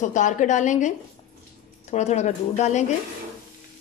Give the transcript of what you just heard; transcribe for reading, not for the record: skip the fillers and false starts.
उतार के डालेंगे, थोड़ा थोड़ा कर दूध डालेंगे।